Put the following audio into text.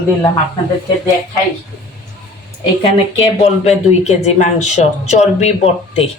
দিলাম, আপনাদেরকে দেখাই। এখানে কে বলবে 2 কেজি মাংস চর্বি ভর্তি।